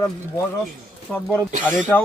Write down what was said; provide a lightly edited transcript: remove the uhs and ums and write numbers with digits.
বড় শর্ট বড়। আর এটাও।